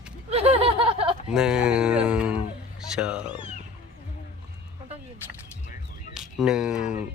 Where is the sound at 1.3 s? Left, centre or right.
Centre.